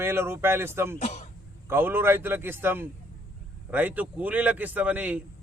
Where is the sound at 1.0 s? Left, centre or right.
Left.